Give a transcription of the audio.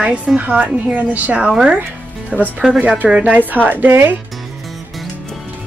Nice and hot in here in the shower. That was perfect after a nice hot day.